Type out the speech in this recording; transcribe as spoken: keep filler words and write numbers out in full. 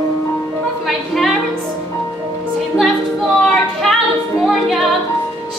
Of my parents, they left for California.